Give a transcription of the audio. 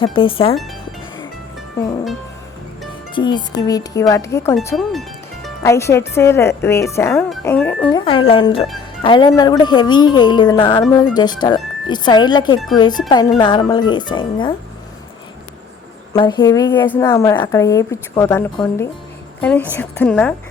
చెప్పేసా. చీజ్కి వీటికి వాటికి కొంచెం ఐ షేడ్సే వేసా. ఇంకా ఐలైనర్ కూడా హెవీగా వేయలేదు, నార్మల్గా జస్ట్ అలా ఈ సైడ్లకి ఎక్కువ వేసి పైన నార్మల్గా వేసా. ఇంకా మరి హెవీగా వేసినా అక్కడ వేయించుకోదు అనుకోండి, కానీ చెప్తున్నా.